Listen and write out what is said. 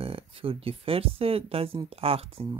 Für die Ferse, das sind 18.